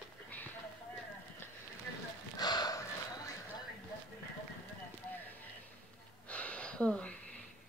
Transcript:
Oh.